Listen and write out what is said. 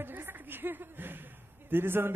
Deniz Hanım.